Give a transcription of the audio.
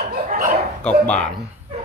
Cọc bản.